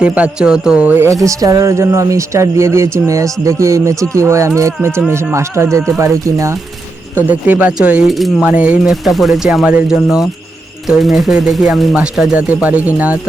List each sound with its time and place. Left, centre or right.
0.0 s speech: centre
1.0 s speech: right
7.3 s speech: right
8.0 s speech: centre
8.4 s speech: centre
8.9 s speech: centre
12.4 s speech: centre